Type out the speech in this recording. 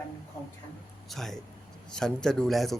ของฉัน ใช่ ฉันจะดูแลสุ